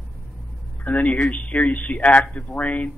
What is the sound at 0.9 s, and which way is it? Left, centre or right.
A man's voice, left.